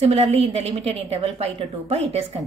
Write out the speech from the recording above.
Similarly, in the limited interval pi to 2 pi, it is continuous.